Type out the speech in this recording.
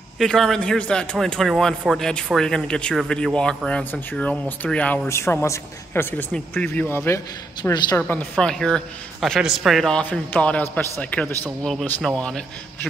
Hey Carmen, here's that 2021 Ford Edge for you. Going to get you a video walk around since you're almost 3 hours from us. Let's get a sneak preview of it. So we're going to start up on the front here. I tried to spray it off and thaw it out as best as I could. There's still a little bit of snow on it. Should